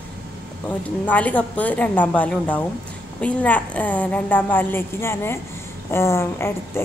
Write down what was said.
ഒരു 4 കപ്പ് രണ്ടാം പാലും ഉണ്ടാവും. അപ്പോൾ ഈ രണ്ടാം പാലിലേക്ക് ഞാൻ എടുത്ത്.